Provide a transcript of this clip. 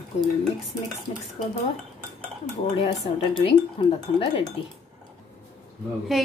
ଏବେ mix mix mix କରିଦେବା। ବଢ଼ିଆ ସେ ଗୋଟେ ଡ୍ରିଙ୍କ ଥଣ୍ଡା ଥଣ୍ଡା ରେଡ଼ି।